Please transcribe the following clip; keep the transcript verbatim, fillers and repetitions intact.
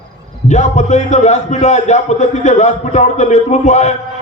ज्या पद्धतीचं व्यासपीठ आहे, ज्या पद्धतीच्या व्यासपीठावरचं नेतृत्व आहे.